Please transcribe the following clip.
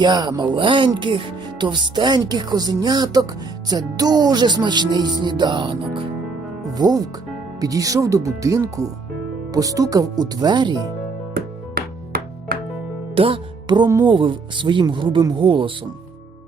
Для маленьких, товстеньких козеняток це дуже смачний сніданок. Вовк підійшов до будинку, постукав у двері та промовив своїм грубим голосом.